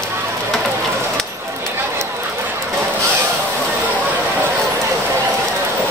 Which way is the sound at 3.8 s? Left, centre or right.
Right.